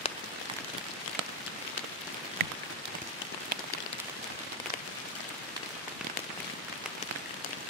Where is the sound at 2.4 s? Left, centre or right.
Right.